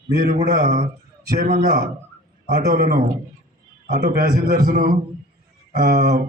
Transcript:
మీరు కూడా క్షేమంగా ఆటో ప్యాసింజర్స్ను.